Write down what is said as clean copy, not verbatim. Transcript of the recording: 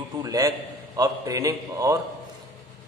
To lack of training or।